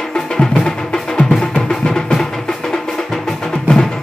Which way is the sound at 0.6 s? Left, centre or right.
Centre.